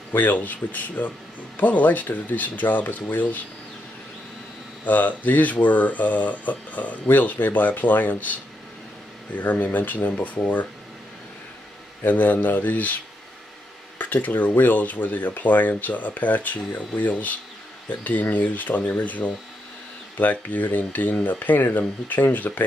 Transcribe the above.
Wheels, which Paul Lights did a decent job with the wheels. These were wheels made by Appliance. You heard me mention them before. And then these particular wheels were the Appliance Apache wheels that Dean used on the original Black Beauty, and Dean painted them. He changed the paint.